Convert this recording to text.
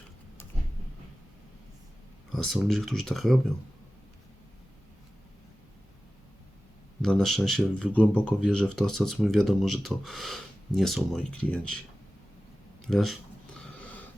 Ale są ludzie, którzy tak robią. No na szczęście głęboko wierzę w to, co mi wiadomo, że to nie są moi klienci. Wiesz?